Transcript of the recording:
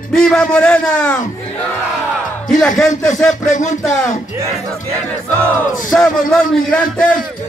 ¡Viva Morena! ¡Viva! Y la gente se pregunta, ¿y estos quiénes son? Somos los migrantes.